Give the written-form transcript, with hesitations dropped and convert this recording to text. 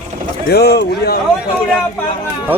யோ.